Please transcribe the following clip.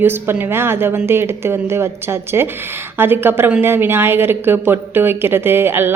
Use பண்ணுவேன். அதை வந்து எடுத்து வந்து வச்சாச்சு. அதுக்கப்புறம் வந்து விநாயகருக்கு பொட்டு வைக்கிறது.